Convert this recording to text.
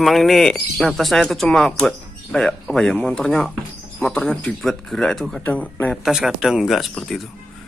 Emang ini netesnya itu cuma buat kayak apa ya, motornya dibuat gerak itu kadang netes kadang enggak seperti itu.